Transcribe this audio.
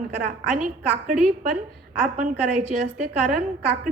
करा. आणि काकडी पण अर्पण करायची असते, कारण काकडी.